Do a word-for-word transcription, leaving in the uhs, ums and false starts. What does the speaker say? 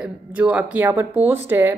जो आपकी यहाँ पर पोस्ट है।